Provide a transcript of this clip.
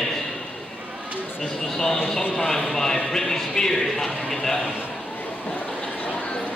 This is a song sometimes by Britney Spears. I can get that one.